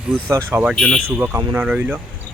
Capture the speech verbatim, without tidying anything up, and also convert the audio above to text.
উৎসব সবার জন্য শুভকামনা রইল।